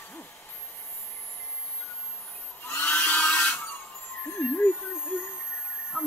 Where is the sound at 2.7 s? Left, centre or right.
Left.